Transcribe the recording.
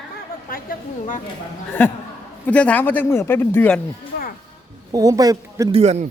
ไปจักมื้อวะ มันจะถามว่าจักมื้อไปเป็นเดือน พวกผมไปเป็นเดือน